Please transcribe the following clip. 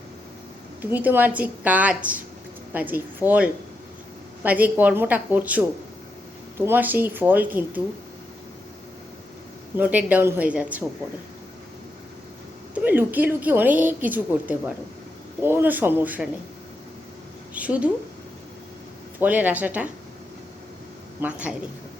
তুমি তোমার যে কাজ বা যে ফল বা যে কর্মটা করছো, তোমার সেই ফল কিন্তু নোটেড ডাউন হয়ে যাচ্ছে ওপরে। তুমি লুকিয়ে লুকিয়ে অনেক কিছু করতে পারো, কোনো সমস্যা নেই, শুধু ফলের আশাটা মাথায় রেখো।